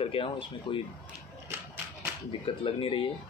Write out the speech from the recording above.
करके आया हूँ, इसमें कोई दिक्कत लग नहीं रही है।